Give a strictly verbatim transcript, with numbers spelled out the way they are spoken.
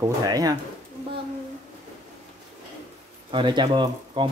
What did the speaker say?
Cụ thể ha. Bơm. Rồi để cha bơm con.